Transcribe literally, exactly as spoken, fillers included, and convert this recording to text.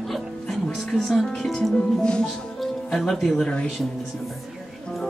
And whiskers on kittens. I love the alliteration in this number.